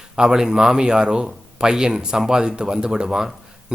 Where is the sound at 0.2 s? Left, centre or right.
Centre.